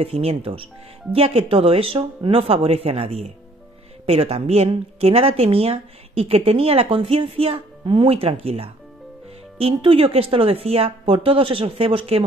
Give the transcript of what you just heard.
Acontecimientos, ya que todo eso no favorece a nadie. Pero también que nada temía y que tenía la conciencia muy tranquila. Intuyo que esto lo decía por todos esos cebos que hemos.